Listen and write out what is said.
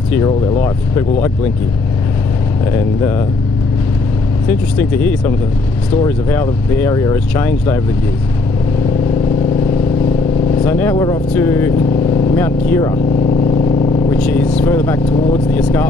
Here all their life, people like Blinky. And it's interesting to hear some of the stories of how the area has changed over the years. So now we're off to Mount Keira, which is further back towards the escarpment.